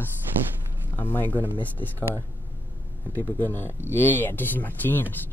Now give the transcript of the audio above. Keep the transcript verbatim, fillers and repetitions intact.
I might gonna miss this car. And people gonna, yeah, this is my chance.